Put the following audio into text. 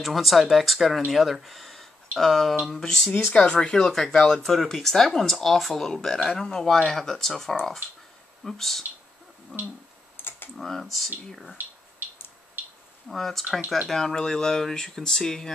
One side backscatter and the other. But you see these guys right here look like valid photopeaks. That one's off a little bit. I don't know why I have that so far off. Oops. Let's see here. Let's crank that down really low, and as you can see,